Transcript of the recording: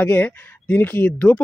అలాగే దీనికి ధూపం.